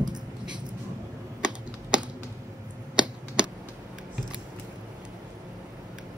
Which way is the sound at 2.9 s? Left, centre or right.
Centre.